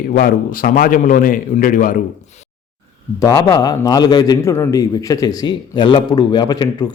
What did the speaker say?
వారు సమాజంలోనే ఉండేవారు. బాబా 4-5 ఇండ్ల నుండి భిక్ష చేసి ఎల్లప్పుడూ వేప చెట్టు.